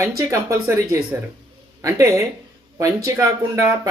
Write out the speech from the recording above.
పంచె కంపల్సరీ చేశారు. అంటే పంచె కాకుండా.